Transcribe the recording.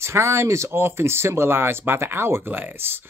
Time is often symbolized by the hourglass.